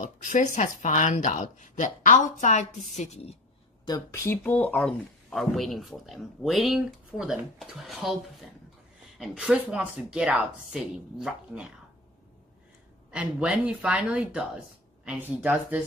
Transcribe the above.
Triss has found out that outside the city, the people are waiting for them to help them. And Triss wants to get out of the city right now. And when he finally does, and he does this.